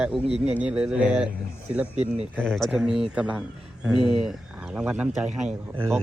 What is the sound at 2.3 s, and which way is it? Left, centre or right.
Speech, centre.